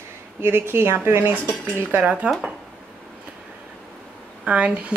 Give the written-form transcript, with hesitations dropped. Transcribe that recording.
ये देखिए, यहाँ पे मैंने इसको पील करा था। एंड।